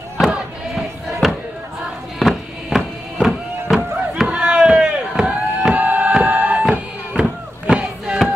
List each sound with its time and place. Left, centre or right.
0.2 s crowd: centre
2.1 s music: centre
3.7 s chop: centre
5.8 s music: centre
7.7 s a sound: centre